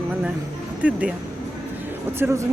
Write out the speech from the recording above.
Мене. А ти де? Оце розумієш.